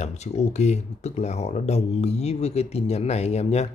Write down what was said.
Chữ OK, tức là họ đã đồng ý với cái tin nhắn này anh em nhé.